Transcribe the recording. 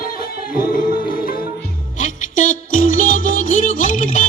একটা কুলবধূর ঘোমটা।